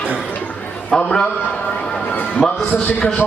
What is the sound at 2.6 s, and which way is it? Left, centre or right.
Speech, left.